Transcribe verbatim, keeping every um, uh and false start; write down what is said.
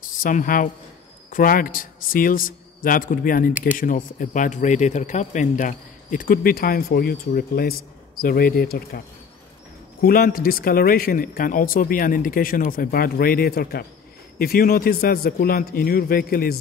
Somehow cracked seals, that could be an indication of a bad radiator cap, and uh, it could be time for you to replace the radiator cap. Coolant discoloration can also be an indication of a bad radiator cap. If you notice that the coolant in your vehicle is